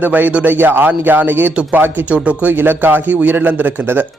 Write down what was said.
வயதுடைய ஆண் யானையே துப்பாக்கிச் சூட்டுக்கு இலக்காகி உயிரிழந்திருக்கின்றது.